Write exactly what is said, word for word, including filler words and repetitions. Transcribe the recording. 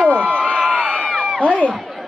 เฮ้ย